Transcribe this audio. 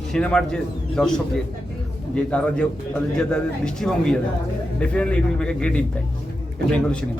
সিনেমার যে দর্শক, যে তারা যে তাদের দৃষ্টিভঙ্গি, definitely it will make a great impact in Bengali cinema.